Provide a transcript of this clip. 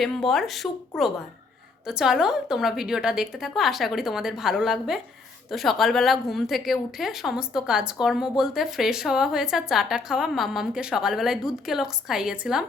November শুক্রবার। তো চলো তোমরা ভিডিওটা দেখতে থাকো, আশা করি তোমাদের ভালো লাগবে। তো সকালবেলা ঘুম থেকে উঠে সমস্ত কাজকর্ম বলতে ফ্রেশ হওয়া হয়েছে আর চাটা খাওয়া। মাম্মামকে সকালবেলায় দুধ কেলগস খাইয়েছিলাম।